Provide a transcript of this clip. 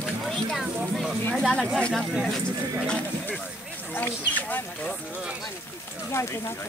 Ajde, Ana, gledaj naprijed. Gledajte naprijed.